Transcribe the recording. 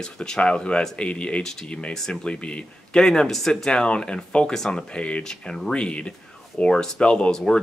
With a child who has ADHD may simply be getting them to sit down and focus on the page and read or spell those words.